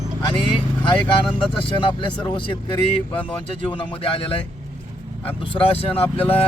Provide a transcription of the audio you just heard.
आणि हा एक आनंदाचा क्षण आपल्या सर्व शेतकरी बांधवांच्या जीवनामध्ये आलेला आहे. आणि दुसरा क्षण आपल्याला.